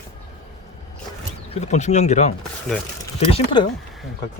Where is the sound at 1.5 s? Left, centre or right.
Left.